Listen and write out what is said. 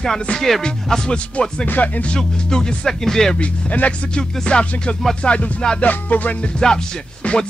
Kinda scary. I switch sports and cut and juke through your secondary and execute this option, cause my title's not up for an adoption. Once.